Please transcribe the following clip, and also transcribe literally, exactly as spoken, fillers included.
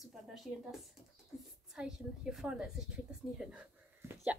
Zu bandagieren, dass dieses Zeichen hier vorne ist. Ich krieg das nie hin. Ja.